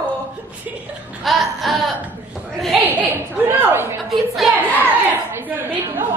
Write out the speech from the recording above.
Hey, you know. A pizza. Yes, yes. I'm gonna make you.